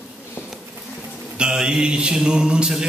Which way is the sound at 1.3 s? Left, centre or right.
Centre.